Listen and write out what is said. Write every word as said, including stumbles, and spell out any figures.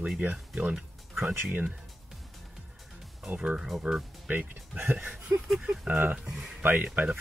Leave you feeling crunchy and over over baked uh, by by the.